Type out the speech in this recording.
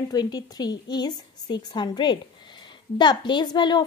23 is 600. The place value of